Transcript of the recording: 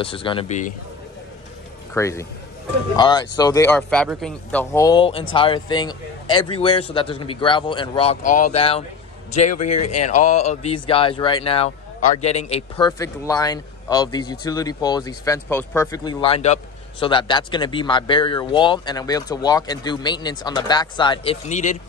This is gonna be crazy. All right, so they are fabricating the whole entire thing everywhere so that there's gonna be gravel and rock all down. Jay over here and all of these guys right now are getting a perfect line of these utility poles, these fence posts perfectly lined up so that that's gonna be my barrier wall, and I'll be able to walk and do maintenance on the backside if needed.